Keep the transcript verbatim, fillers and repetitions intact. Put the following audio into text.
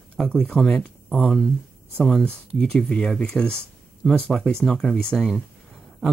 ugly comment on someone's YouTube video, because most likely it's not gonna be seen.